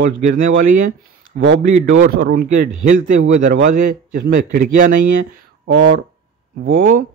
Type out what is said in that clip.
गिरने वाली हैं। वॉबली डोर्स, और उनके हिलते हुए दरवाजे जिसमें खिड़कियां नहीं हैं, और वो।